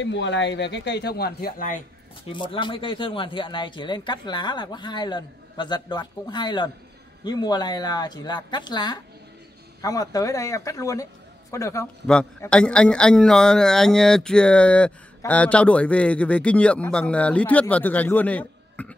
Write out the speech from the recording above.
Mùa này về cái cây thông hoàn thiện này thì một năm cái cây thông hoàn thiện này chỉ lên cắt lá là có 2 lần và giật đoạt cũng 2 lần. Như mùa này là chỉ là cắt lá. Không mà tới đây em cắt luôn đấy, có được không? Vâng, anh trao đổi về kinh nghiệm bằng lý thuyết và thực hành luôn đi.